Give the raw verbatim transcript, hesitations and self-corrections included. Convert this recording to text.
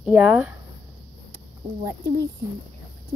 Yeah? What do we think?